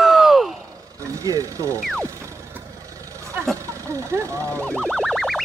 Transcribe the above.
이게 또.